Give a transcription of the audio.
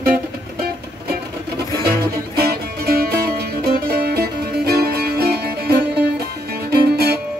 (no speech)